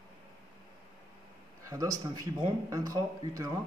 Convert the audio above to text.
هذا c'est un fibrome intra-utérin.